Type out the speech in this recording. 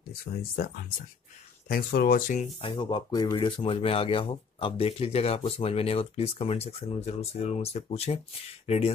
This one is the answer. Thanks for watching. I hope आपको ये video समझ में आ गया हो। आप देख लीजिए, अगर आपको समझ में नहीं आएगा तो please comment section में ज़रूर से ज़रूर मुझसे पूछें। रेडियन।